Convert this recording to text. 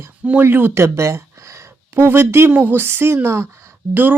Молю тебе, поведи мого сина.